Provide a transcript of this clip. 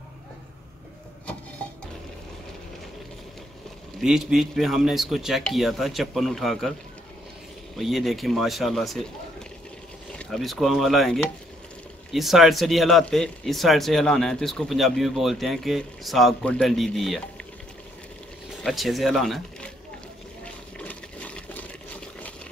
बीच बीच में हमने इसको चेक किया था चप्पन उठाकर, और ये देखिए माशाअल्लाह से। अब इसको हम हिलाएंगे, इस साइड से नहीं हिलाते, इस साइड से हिलाना है। तो इसको पंजाबी में बोलते हैं कि साग को डंडी दी है। अच्छे से हिलाना है।